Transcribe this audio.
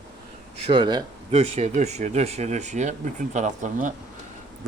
Şöyle döşeye döşeye döşeye döşeye bütün taraflarını.